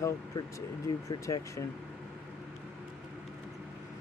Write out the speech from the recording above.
Help do protection.